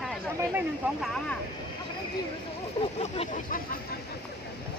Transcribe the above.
ทำไมไม่1 2 3อ่ะ